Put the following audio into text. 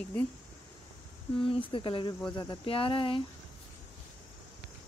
एक दिन। इसका कलर भी बहुत ज़्यादा प्यारा है।